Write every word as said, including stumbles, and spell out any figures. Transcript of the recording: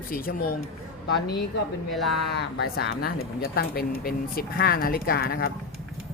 สี่ ชั่วโมง ตอนนี้ก็เป็นเวลาบ่ายสามนะ เดี๋ยวผมจะตั้งเป็นเป็น สิบห้า นาฬิกานะครับ